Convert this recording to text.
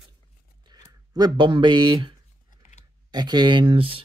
Ribombee, Ekans,